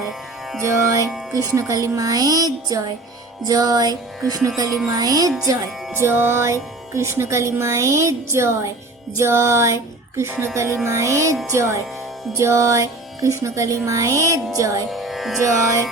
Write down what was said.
জয় কৃষ্ণকালী মায়ের জয়, জয় কৃষ্ণকালী মায়ের জয়, জয় কৃষ্ণকালী মায়ের জয়, জয় কৃষ্ণকালী মায়ের জয়, জয় কৃষ্ণকালী মায়ের জয়, জয়।